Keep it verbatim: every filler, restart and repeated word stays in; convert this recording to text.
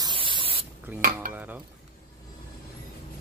Clean all that up.